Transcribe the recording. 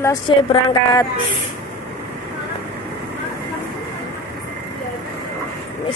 C berangkat.